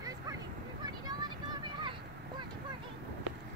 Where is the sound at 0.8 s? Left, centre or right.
Centre.